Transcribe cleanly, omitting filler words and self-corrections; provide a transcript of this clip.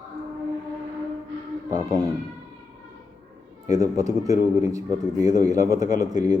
పాపం ఏదో బతుకు తెరువు గురించి బతుకు, ఏదో ఎలా బతకాలో తెలియదు.